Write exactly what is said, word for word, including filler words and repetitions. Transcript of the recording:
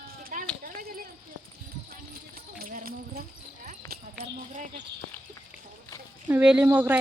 वेली मोगरा.